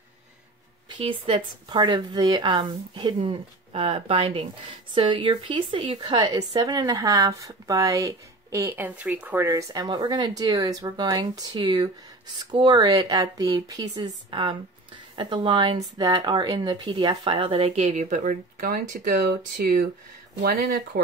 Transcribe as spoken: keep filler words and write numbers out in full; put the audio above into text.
piece that's part of the um, hidden uh, binding. So your piece that you cut is seven and a half by eight and three quarters, and what we're gonna do is we're going to score it at the pieces, um, at the lines that are in the P D F file that I gave you, but we're going to go to one and a quarter.